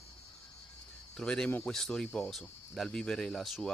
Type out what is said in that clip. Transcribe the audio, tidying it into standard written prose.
Troveremo questo riposo dal vivere la sua